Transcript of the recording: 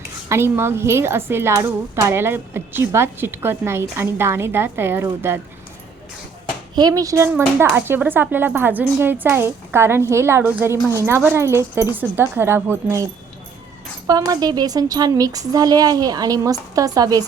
आणि मग हे असे लाडू टाळ्याला अजिबात चिटकत नाहीत आणि दाणेदार तयार होतात. हे मिश्रण मंद आचेवरच आपल्याला भाजून घ्यायचं आहे, कारण हे लाडू जरी महिनाभर राहिले तरीसुद्धा खराब होत नाहीत. तुपामध्ये बेसन छान मिक्स झाले आहे आणि मस्त असा बेसन.